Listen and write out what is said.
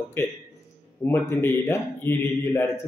ഒക്കെ ഉമ്മത്തിന്റെ ഇല ഈ രീതിയിൽ അരച്ച്.